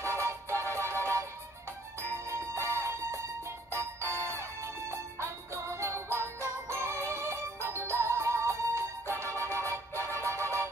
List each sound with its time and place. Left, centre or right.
0.0 s music: right
2.2 s music: right